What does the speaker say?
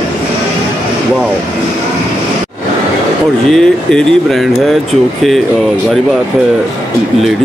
वाह। और ये एरी ब्रांड है जो कि ज़ाहिर बात है लेडीज़।